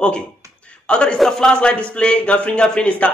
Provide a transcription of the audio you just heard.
Okay, अगर इसका flash light display या फिंगरप्रिंट इसका।